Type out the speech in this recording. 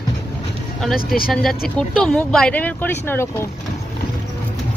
আমরা স্টেশন যাচ্ছি। কুট্টু, মুখ বাইরে বের করিস না ওরকম।